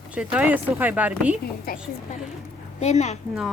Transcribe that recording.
Czy to jest, słuchaj, Barbie? Tak, jest Barbie. Lena. No.